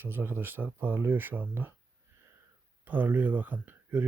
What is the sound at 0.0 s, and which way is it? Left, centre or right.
Speech, right.